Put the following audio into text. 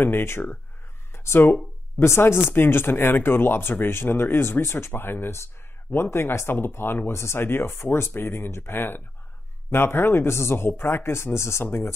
Nature. So besides this being just an anecdotal observation, and there is research behind this, one thing I stumbled upon was this idea of forest bathing in Japan. Now, apparently this is a whole practice, and this is something that's